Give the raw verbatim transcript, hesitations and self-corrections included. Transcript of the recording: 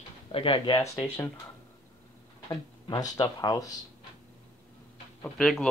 I got a gas station, a messed up house, a big